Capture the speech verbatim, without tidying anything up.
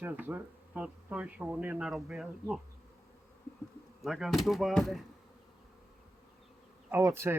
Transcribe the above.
З то, той, що вони наробили, ну, нагаздували. А оце.